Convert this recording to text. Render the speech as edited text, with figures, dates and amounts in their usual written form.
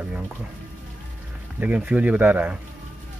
अभी हमको, लेकिन फ्यूल ये बता रहा है।